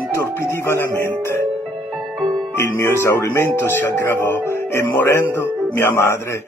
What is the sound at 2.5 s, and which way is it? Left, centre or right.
Speech, left.